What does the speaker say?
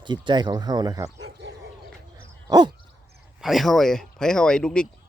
จิตใจของเฮานะครับ เอ้า ไผเห่าไอ้ดุกดิก